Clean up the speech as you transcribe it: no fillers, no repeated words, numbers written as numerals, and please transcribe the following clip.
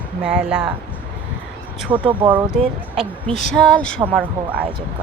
মেলা, ছোট বড়দের এক বিশাল সমারোহ আয়োজন করা।